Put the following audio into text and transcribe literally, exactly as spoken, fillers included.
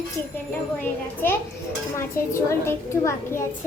চিকেনটা হয়ে গেছে, মাছের ঝোলটা একটু বাকি আছে।